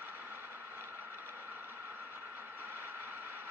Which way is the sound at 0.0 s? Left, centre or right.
Right.